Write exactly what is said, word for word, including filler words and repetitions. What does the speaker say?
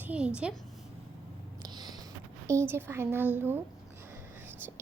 এই যে এই যে ফাইনাল লুক।